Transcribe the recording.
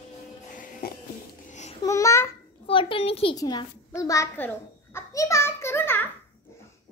मम्मा photo नहीं खींचना, बस बात करो, अपनी बात करो ना।